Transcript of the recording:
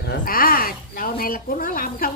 À, đồ này là của nó làm không.